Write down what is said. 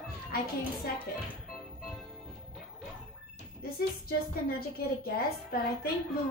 I came second. This is just an educated guess, but I think Blue